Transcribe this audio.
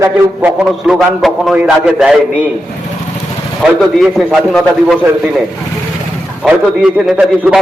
কেউ কখনো স্লোগান কখনো এর আগে দেয়নি। হয়তো দিয়েছে স্বাধীনতা দিবসের দিনে, হয়তো দিয়েছে নেতাজি সুভাষ।